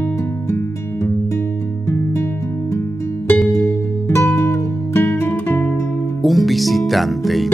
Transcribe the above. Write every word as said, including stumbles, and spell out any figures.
Un visitante.